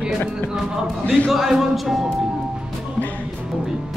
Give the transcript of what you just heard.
你阁爱阮祝福你，福你。